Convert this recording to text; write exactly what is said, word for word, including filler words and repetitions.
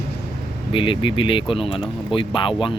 Bili, bibili ko nung ano, boy bawang.